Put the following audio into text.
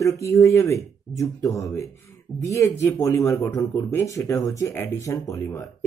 কি হয়ে যাবে? যুক্ত হবে, দিয়ে যে পলিমার গঠন করবে সেটা হচ্ছে অ্যাডিশন পলিমার।